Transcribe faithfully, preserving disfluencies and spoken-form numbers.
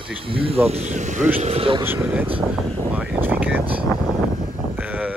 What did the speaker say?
Het is nu wat rustig, vertelde ze me net. Maar in het weekend uh,